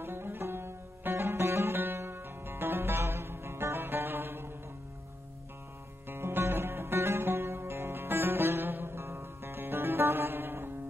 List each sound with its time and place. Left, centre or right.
0.0 s music: right
6.0 s music: right